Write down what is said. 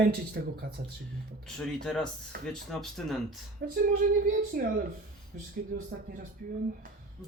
Męczyć tego kaca 3 dni potem. Czyli teraz wieczny abstynent. Znaczy może nie wieczny, ale wiesz, kiedy ostatni raz piłem?